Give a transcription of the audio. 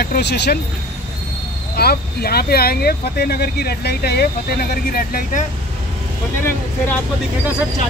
Metro station आप यहाँ पे आएंगे, फतेहनगर की रेड लाइट है, ये फतेहनगर की रेड लाइट है। फतेहनगर फिर आपको दिखेगा सर।